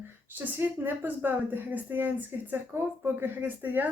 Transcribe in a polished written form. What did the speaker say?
що світ не позбавити християнських церков, поки християни.